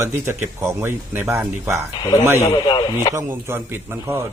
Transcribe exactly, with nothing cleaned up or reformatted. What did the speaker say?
ที่จะเก็บของไว้ในบ้านดีกว่า หรือไม่มีกล้องวงจรปิดมันก็